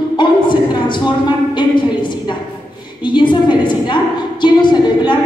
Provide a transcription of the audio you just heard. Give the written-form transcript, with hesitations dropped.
Hoy se transforman en felicidad. Y esa felicidad quiero celebrar.